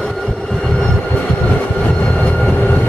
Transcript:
(no speech)